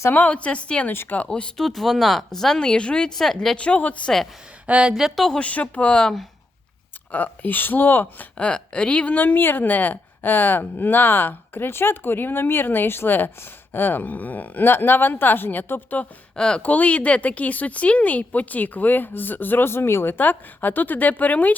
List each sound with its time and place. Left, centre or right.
0.1 s speech: left
1.3 s speech: centre
3.2 s speech: centre
3.6 s speech: left
4.6 s speech: centre
5.0 s speech: centre
5.4 s speech: left
7.1 s speech: left
8.4 s speech: centre
9.2 s speech: left
16.3 s speech: centre